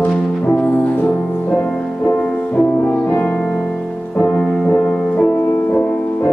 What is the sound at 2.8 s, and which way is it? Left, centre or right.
French horn, left.